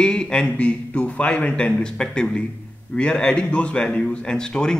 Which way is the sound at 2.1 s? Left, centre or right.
Centre.